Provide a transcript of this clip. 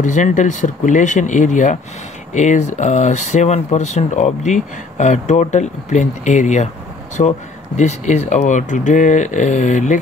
Horizontal circulation area is 7% of the total plinth area. So this is our today lecture.